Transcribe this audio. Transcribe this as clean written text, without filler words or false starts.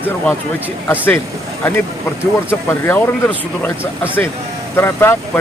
जर वाचवायची असेल आणि पृथ्वीवरचं पर्यावरण जर सुधारायचं असेल तर आता.